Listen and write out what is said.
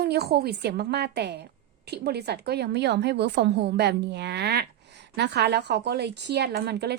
วงนี้โควิดเสี่ยงมากๆ แต่ที่บริษัทก็ยังไม่ยอมให้ work from home แบบเนี้ยนะคะ แล้วเขาก็เลยเครียดแล้วมันก็เลย